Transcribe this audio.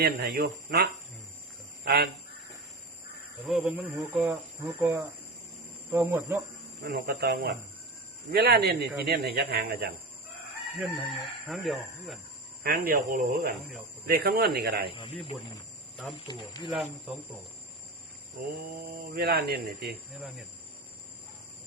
น้นให้อยู่เนาะ แต่ว่าเบิ่งมันหัวก็ต่องวดเนาะ มันหัวก็ต่องวด เวลาเน้นนี่สิเน้นให้จักหางอาจารย์ เน้นให้หางเดียวคือกัน หางเดียวโคโลคือกัน หางเดียว เลขคำนวณนี่ก็ได้ มีบนสามตัว มีล่างสองตัว โอ้ เวลาเน้นนี่ติ เวลาเน้น